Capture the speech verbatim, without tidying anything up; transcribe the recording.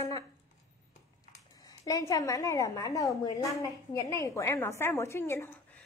Ạ. Lên cho mã này là mã N mười lăm này. Nhẫn này của em nó sẽ là một chiếc nhẫn.